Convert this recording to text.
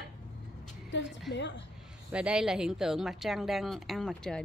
Và đây là hiện tượng mặt trăng đang ăn mặt trời.